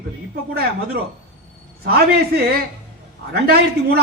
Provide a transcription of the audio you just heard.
இப்ப கூட Maduro Chavez 2003.